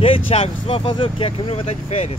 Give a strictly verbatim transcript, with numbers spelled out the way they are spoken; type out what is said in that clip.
E aí, Thiago, você vai fazer o quê? A câmera vai estar de férias.